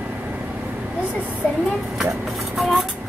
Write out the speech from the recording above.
This is cinnamon? Yeah. I got it.